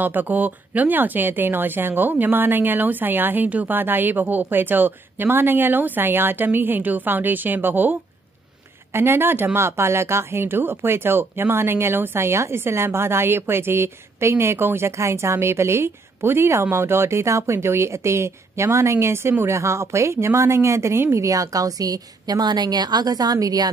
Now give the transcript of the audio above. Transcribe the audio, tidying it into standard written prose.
ပဲခူးလွတ်မြောက်ခြင်းအသင်းတော်ရန်ကုန်မြန်မာနိုင်ငံလုံးဆိုင်ရာဟိန္ဒူဘာသာရေးဗဟိုအဖွဲ့ချုပ်မြန်မာနိုင်ငံလုံးဆိုင်ရာတမီဟိန္ဒူဖောင်ဒေးရှင်းဗဟိုအနန္တဓမ္မပါလကဟိန္ဒူအဖွဲ့ချုပ်မြန်မာနိုင်ငံလုံးဆိုင်ရာအစ္စလမ်ဘာသာရေးအဖွဲ့ကြီးပိန်းနယ်ကုန်းရခိုင်ဂျာမေပလီဘူးသီးတောင်မောင်တော်ဒေသဖွံ့ဖြိုးရေးအသင်းမြန်မာနိုင်ငံစစ်မှုထမ်းဟောင်းအဖွဲ့မြန်မာနိုင်ငံသတင်းမီဒီယာကောင်စီမြန်မာနိုင်ငံအားကစားမီဒီယာ။